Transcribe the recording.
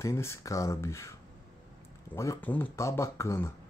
Tem nesse cara, bicho. Olha como tá bacana.